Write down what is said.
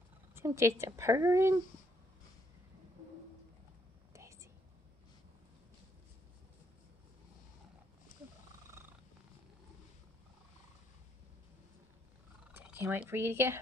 I'm just a purring. Daisy. I can't wait for you to get